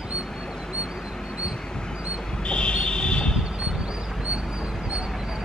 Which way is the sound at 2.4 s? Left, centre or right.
Left.